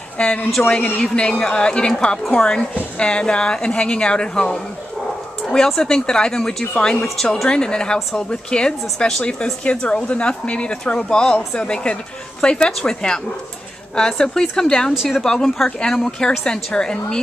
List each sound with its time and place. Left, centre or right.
0.2 s a woman's voice: left
0.6 s speech: left
1.1 s a woman's voice: centre
5.8 s a woman's voice: centre